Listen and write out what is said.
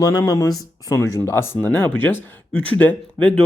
Kullanamamız sonucunda aslında ne yapacağız? 3'ü de ve